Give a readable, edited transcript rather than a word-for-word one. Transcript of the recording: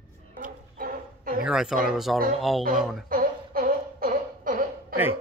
And here I thought I was all alone. Hey.